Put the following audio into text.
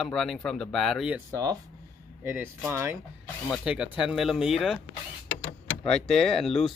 I'm running from the battery itself. It is fine. I'm gonna take a 10 millimeter right there and loose.